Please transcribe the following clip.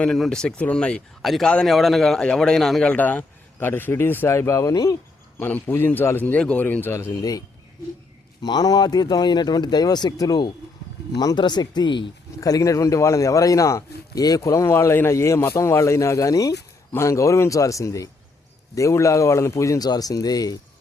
అయినటువంటి శక్తులు ఉన్నాయి. అది కాదని ఎవడైనా అనగలటా? కాబట్టి షిరిడి సాయిబాబాని మనం పూజించాల్సిందే, గౌరవించాల్సిందే. మానవాతీతమైనటువంటి దైవశక్తులు, మంత్రశక్తి కలిగినటువంటి వాళ్ళని ఎవరైనా, ఏ కులం వాళ్ళైనా, ఏ మతం వాళ్ళైనా కానీ మనం గౌరవించాల్సిందే, దేవుళ్ళలాగా వాళ్ళని పూజించాల్సిందే.